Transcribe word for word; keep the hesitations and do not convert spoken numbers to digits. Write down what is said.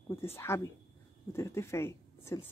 وتسحبي وترتفعي سلسلة.